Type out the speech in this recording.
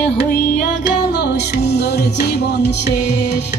হইয়া গেল সুন্দর জীবন শেষ।